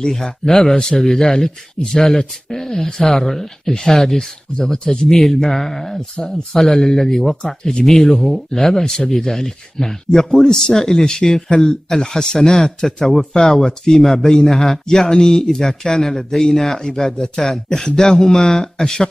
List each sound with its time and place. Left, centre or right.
0.0 s speech: centre
4.7 s speech: left
5.1 s speech: centre